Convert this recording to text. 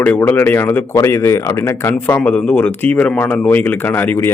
உடல் எடையானது குறையுது அப்படின்னா கன்ஃபார்ம் அது வந்து ஒரு தீவிரமான நோய்களுக்கான அறிகுறியாக.